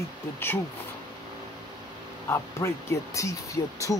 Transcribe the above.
The truth. I break your teeth, your tooth.